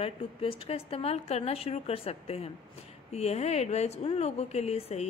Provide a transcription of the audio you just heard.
Toothpaste का इस्तेमाल करना शुरू कर सकते हैं। यह एडवाइस उन लोगों के लिए सही।